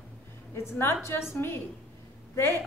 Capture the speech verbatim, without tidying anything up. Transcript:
It's not just me. They